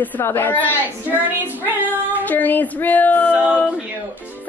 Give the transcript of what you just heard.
All right, Journey's room. Journey's room. So cute.